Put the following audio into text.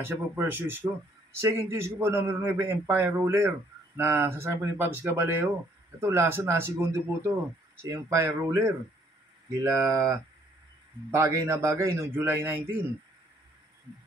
Siya po first choice ko. Second choice ko po, numero 9, Empire Ruler, na sasakyan po ni Pabs Cabalejo. Ito, lasa na segundo po to, si Empire Ruler. Kila bagay na bagay noong July 19.